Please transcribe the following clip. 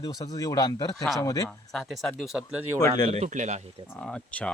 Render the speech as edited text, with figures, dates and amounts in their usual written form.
दिवसाचं एवढं अंतर त्याच्यामध्ये 6 ते 7 दिवसातलं एवढं अंतर पडलेलं आहे. तुटलेलं आहे त्याचं. अच्छा.